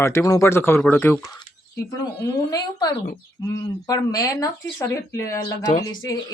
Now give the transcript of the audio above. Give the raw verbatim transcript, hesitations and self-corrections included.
ટીપણું ઉપાડ તો ખબર પડે કેવું. ટીપણું હું નહીં ઉપાડું, હમ, પણ મેં નથી શરીર લગાવેલી છે.